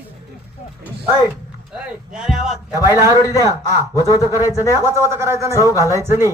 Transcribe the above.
ऐ, या बाईला आरोडी द्या. हा. वच वच करायचं नाही हा. वच वच करायचं नाही. चव घालायचं नाही.